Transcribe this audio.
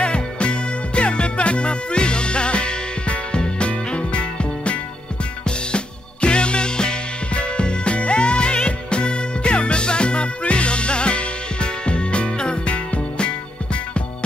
Give me back my freedom now. Give me, hey, give me back my freedom now.